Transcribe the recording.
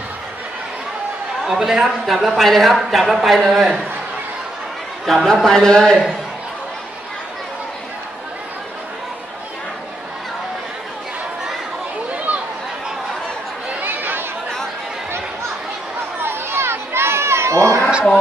ออกไปเลยครับจับแล้วไปเลยครับจับแล้วไปเลย จับแล้วไปเลย ออกครับอ